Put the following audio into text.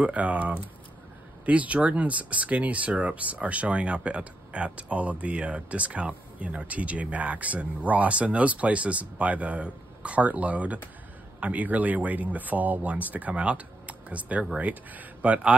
These Jordan's Skinny Syrups are showing up at all of the discount, you know, TJ Maxx and Ross and those places by the cartload. I'm eagerly awaiting the fall ones to come out because they're great. But